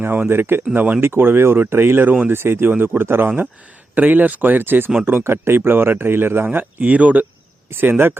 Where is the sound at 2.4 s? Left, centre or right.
Right.